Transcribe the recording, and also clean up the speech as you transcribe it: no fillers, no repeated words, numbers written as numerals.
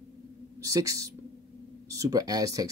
Six Super Aztec.